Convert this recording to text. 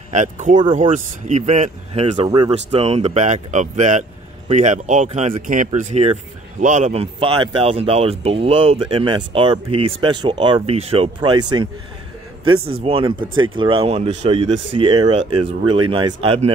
At Quarterhorse event, here's a Riverstone, the back of that. We have all kinds of campers here. A lot of them $5,000 below the MSRP, special RV show pricing. This is one in particular I wanted to show you. This Sierra is really nice.